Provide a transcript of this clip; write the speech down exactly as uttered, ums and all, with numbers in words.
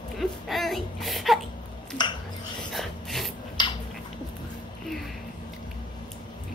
Ai, ai.